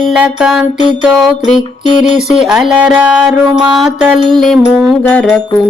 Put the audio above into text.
కాంతితో క్రిక్కిరిసి అలరారు మా తల్లి ముంగరకు.